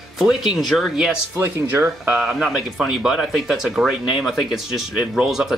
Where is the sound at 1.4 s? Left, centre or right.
Right.